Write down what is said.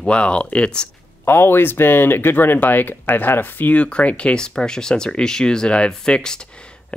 Well. It's always been a good running bike. I've had a few crankcase pressure sensor issues that I've fixed.